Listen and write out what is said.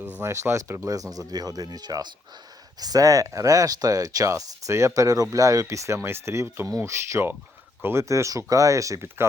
Знайшлась приблизно за 2 години часу. Все решта час це я переробляю після майстрів, тому що коли ти шукаєш і підказуєш.